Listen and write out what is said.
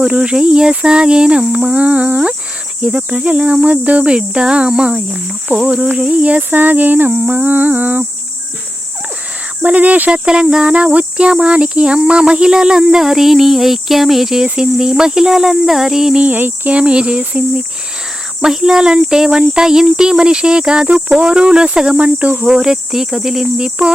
పోరు చెయ్యసాగేనమ్మా. ఇద ప్రజల ముద్దు బిడ్డ మాయమ్మ పోరు చెయ్యసాగేనమ్మా. బలిదేశ తెలంగాణ ఉద్యమానికి అమ్మ మహిళలందరినీ ఐక్యమే చేసింది, మహిళలందరినీ ఐక్యమే చేసింది. మహిళలంటే వంట ఇంటి మనిషే కాదు, పోరులో సగమంటూ హోరెత్తి కదిలింది.